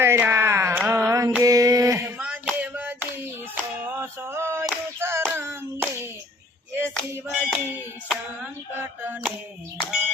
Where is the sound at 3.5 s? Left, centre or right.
Right.